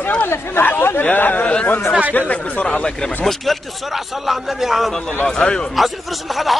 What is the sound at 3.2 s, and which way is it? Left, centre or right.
Speech, centre.